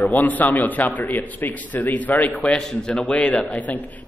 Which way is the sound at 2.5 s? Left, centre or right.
Centre.